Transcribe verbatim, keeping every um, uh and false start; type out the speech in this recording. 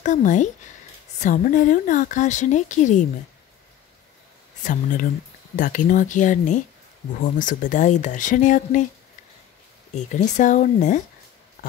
තමයි සමනලුන් ආකර්ෂණය කිරීම. සමනලුන් දකිනවා කියන්නේ බොහොම සුබදායී දර්ශනයක්නේ. ඒක නිසා ඔන්න.